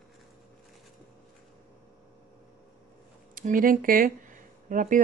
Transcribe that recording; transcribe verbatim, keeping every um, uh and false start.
Miren qué rápido.